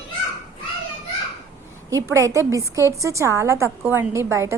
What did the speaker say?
ఇప్పుడైతే బిస్కెట్స్ చాలా తక్కువ అండి బయట.